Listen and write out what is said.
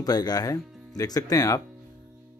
रुपये का है, देख सकते हैं आप।